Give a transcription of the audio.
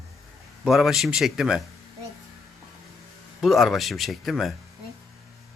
Bu araba Şimşek değil mi? Evet. Bu da araba Şimşek değil mi? Evet.